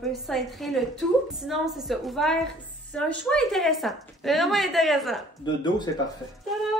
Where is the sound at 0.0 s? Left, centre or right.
Centre.